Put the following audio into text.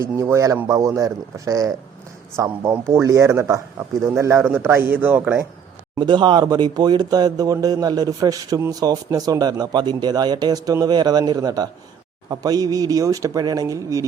അലിഞ്ഞു പോയി അലമ്പാവുമെന്നായിരുന്നു. പക്ഷേ സംഭവം പൊള്ളിയായിരുന്നു കേട്ടോ. അപ്പോൾ ഇതൊന്ന് എല്ലാവരും ഒന്ന് ട്രൈ ചെയ്ത് നോക്കണേ. ഇത് ഹാർബറിൽ പോയി എടുത്തത് കൊണ്ട് നല്ലൊരു ഫ്രഷും സോഫ്റ്റ്നെസ്സും ഉണ്ടായിരുന്നു. അപ്പോൾ അതിന്റേതായ ടേസ്റ്റ് ഒന്ന് വേറെ തന്നെ ഇരുന്നു കേട്ടോ. അപ്പോൾ ഈ വീഡിയോ ഇഷ്ടപ്പെടുകയാണെങ്കിൽ വീഡിയോ